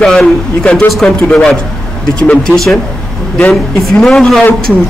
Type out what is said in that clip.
You can just come to the what? Documentation. Then if you know how to